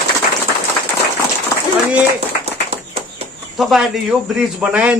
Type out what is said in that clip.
अनि तपाईहरुले यो ब्रिज बनाए।